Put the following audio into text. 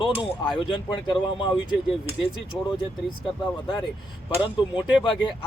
છોડોનું આયોજન પણ કરવામાં આવ્યું છે, જે વિદેશી છોડો છે 30 કરતાં વધારે, પરંતુ મોટે ભાગે.